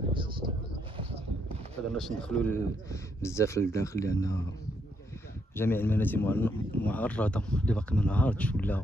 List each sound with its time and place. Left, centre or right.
0.1 s a sound: centre
2.0 s speech: centre
5.6 s speech: centre